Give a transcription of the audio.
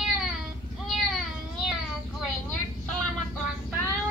Nyam, nyam, kuenya. Selamat ulang tahun.